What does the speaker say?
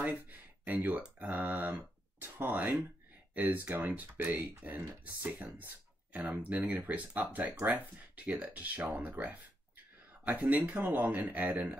And your time is going to be in seconds. And I'm then going to press update graph to get that to show on the graph. I can then come along and add in